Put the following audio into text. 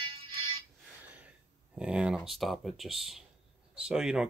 And I'll stop it just so you don't